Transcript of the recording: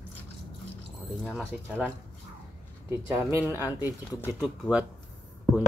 Olinya masih jalan, dijamin anti jeduk-jeduk buat.